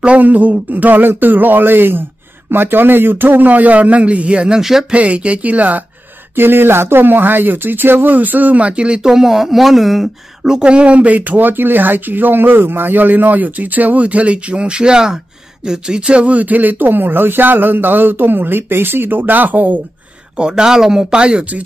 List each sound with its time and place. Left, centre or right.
0.0 s speech: right
4.6 s speech: centre
4.9 s speech: right
6.3 s speech: right; by 10.0 s centre
10.4 s speech: centre; by 19.8 s right
20.3 s speech: centre